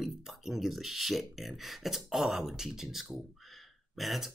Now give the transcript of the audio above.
Fucking gives a shit, man. That's all I would teach in school. Man, that's